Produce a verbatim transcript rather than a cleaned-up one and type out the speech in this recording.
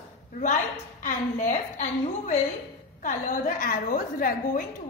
right and left, and you will color the arrows going towards.